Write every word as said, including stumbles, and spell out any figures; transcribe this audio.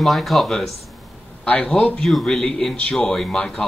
My covers. I hope you really enjoy my covers.